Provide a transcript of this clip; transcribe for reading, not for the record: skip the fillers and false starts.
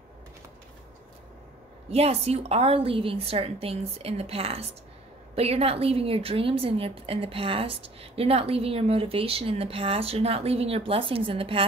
Yes, you are leaving certain things in the past, but you're not leaving your dreams in the past. You're not leaving your motivation in the past. You're not leaving your blessings in the past.